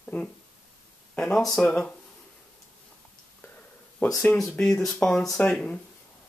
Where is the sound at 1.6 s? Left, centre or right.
Centre.